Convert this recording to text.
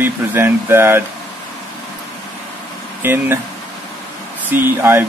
Represent that in CIV.